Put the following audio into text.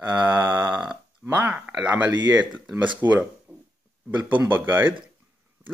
مع العمليات المذكورة بال PMBOK Guide.